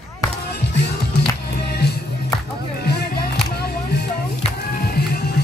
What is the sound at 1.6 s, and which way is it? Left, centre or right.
Music, left.